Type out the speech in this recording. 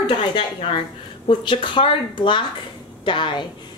Dye that yarn with Jacquard black dye.